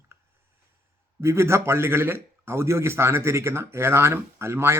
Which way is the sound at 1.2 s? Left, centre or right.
Right.